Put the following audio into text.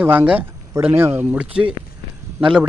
வாங்க, உடனே முடித்து நல்லபடியாக.